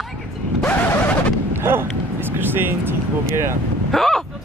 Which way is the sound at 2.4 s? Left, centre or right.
Right.